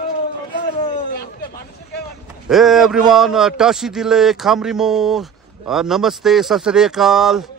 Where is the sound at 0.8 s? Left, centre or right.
Left.